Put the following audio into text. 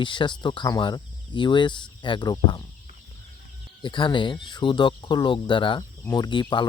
বিশ্বস্ত খামার US agro farm. এখানে সুদক্ষ লোক দ্বারা মুরগি পালন।